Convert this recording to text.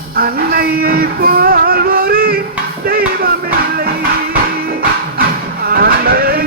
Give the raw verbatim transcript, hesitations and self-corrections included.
அன்னையை போல் ஒரு தெய்வமில்லை. அன்னையை.